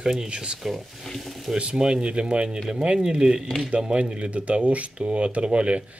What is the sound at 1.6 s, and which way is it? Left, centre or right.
Speech, right.